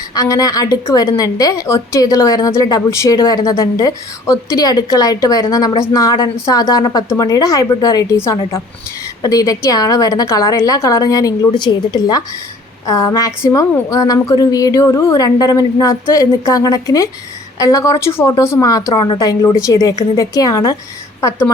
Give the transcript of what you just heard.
അങ്ങനെ അടുക്ക് വരുന്നുണ്ട്. ഒറ്റ ഇതിൽ വരുന്നതിൽ ഡബിൾ ഷെയ്ഡ് വരുന്നതുണ്ട്. ഒത്തിരി അടുക്കളായിട്ട് വരുന്ന നമ്മുടെ നാടൻ സാധാരണ 10 മണിയുടെ ഹൈബ്രിഡ് വെറൈറ്റീസാണ് കേട്ടോ. അപ്പോൾ ഇതൊക്കെയാണ് വരുന്ന കളർ. എല്ലാ കളറും ഞാൻ ഇൻക്ലൂഡ് ചെയ്തിട്ടില്ല. മാക്സിമം നമുക്കൊരു വീഡിയോ ഒരു 2.5 മിനിറ്റിനകത്ത് നിൽക്കാൻ കണക്കിന് ഉള്ള കുറച്ച് ഫോട്ടോസ് മാത്രമാണ് കേട്ടോ ഇൻക്ലൂഡ് ചെയ്തേക്കുന്നത്. ഇതൊക്കെയാണ് 10.